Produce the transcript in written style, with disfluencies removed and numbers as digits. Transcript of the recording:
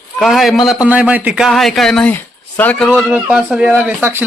काय आहे मला पण नाही माहिती, काय आहे काय नाही. सारखं रोज रोज पार्सल यायला लागले साक्षी.